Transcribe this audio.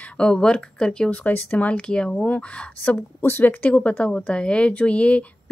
Work करके उसका इस्तेमाल किया हो, सब उस व्यक्ति को पता होता है जो ये।